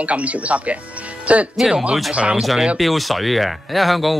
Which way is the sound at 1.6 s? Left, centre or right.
Centre.